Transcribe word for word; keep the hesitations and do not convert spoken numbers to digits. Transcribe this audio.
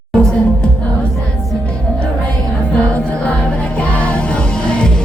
I was dancing in the rain. I felt alive and I can't complain.